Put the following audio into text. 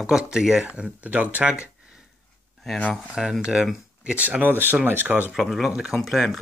I've got the dog tag, you know, and it's, I know the sunlight's causing problems, but I'm not going to complain.